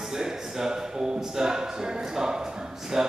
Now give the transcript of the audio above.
6, step, hold, step, swivel, stop, turn, step.